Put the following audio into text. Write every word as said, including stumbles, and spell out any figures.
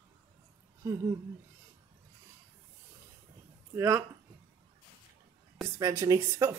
Yeah. Just imagining yourself.